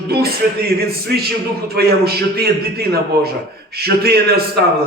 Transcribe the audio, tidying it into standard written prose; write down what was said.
Дух Святий, Він свідчив Духу Твоєму, що ти є дитина Божа, що ти є не оставлена.